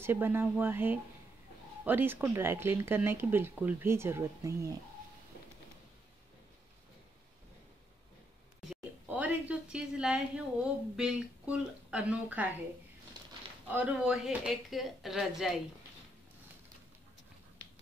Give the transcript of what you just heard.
से बना हुआ है और इसको ड्राई क्लीन करने की बिल्कुल भी ज़रूरत नहीं है। और एक जो चीज़ लाए हैं वो बिल्कुल अनोखा है और वो है एक रजाई।